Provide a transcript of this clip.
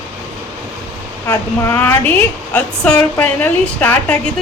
ಅದು ಮಾಡಿ 10,000 ರೂಪಾಯಿನಲ್ಲಿ ಸ್ಟಾರ್ಟ್ ಆಗಿದ್ದು.